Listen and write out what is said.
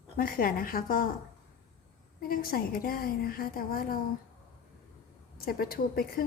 มะเขือนะคะก็ ไม่ต้องใส่ก็ได้นะคะ แต่ว่าเรา ใส่ปลาทูไปครึ่ง